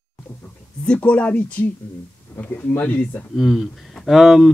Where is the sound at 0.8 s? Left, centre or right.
Left.